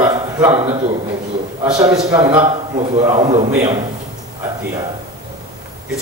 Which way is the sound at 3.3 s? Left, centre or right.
Right.